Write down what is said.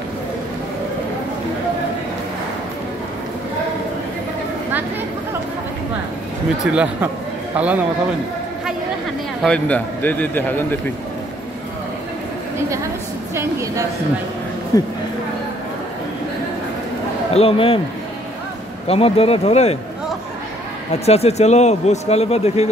मिथिला हाला नामा थाबायनो? हायो हानाया। थाबायनो दा? दे दे दे हागोन दे फै। हेलो मैम, कमर दर्द हो रहा है? अच्छा से चलो, बुर्ज खलीफा देखेगा।